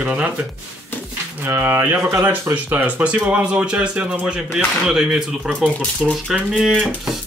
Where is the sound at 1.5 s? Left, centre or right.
Right.